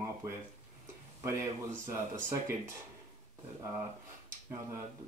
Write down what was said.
Up with, but it was the second, you know, the